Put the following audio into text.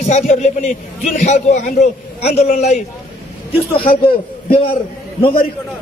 साथीहरूले पनि जुन खालको हाम्रो आन्दोलनलाई त्यस्तो खालको व्यवहार नगरिकन।